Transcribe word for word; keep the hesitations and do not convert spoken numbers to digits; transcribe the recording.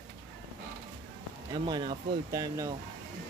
Yeah, man, a full time now.